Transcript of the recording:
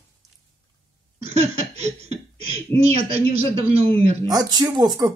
Нет, они уже давно умерли. От чего? В